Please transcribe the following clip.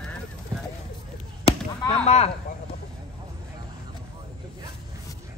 5-3.